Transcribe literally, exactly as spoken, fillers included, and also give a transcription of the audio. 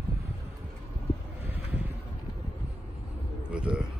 With a